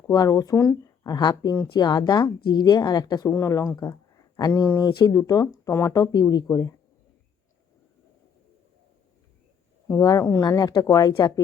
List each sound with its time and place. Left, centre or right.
0.1 s speech: centre
9.9 s speech: centre